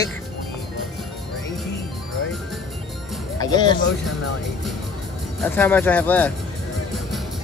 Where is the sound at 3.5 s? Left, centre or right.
Centre.